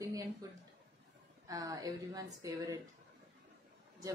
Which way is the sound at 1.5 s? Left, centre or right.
Centre.